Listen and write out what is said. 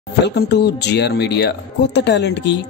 Welcome to GR media. కొత్త talent కి